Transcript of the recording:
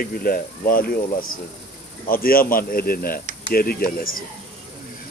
Güle vali olasın. Adıyaman eline geri gelesin.